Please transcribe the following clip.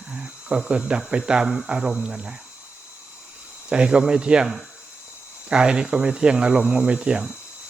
ก็เกิดดับไปตามอารมณ์นั่นแหละ ใจก็ไม่เที่ยง กายนี้ก็ไม่เที่ยง อารมณ์ก็ไม่เที่ยง